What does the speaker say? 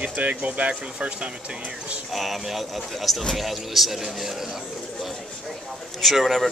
Get the Egg Bowl back for the first time in 2 years. I mean, I still think it hasn't really set in yet, but I'm sure whenever it